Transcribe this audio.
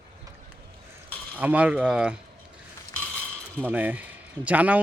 আমার মানে জানা।